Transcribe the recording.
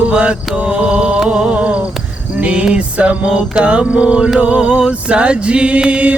నీ సముఖములో సజీవ.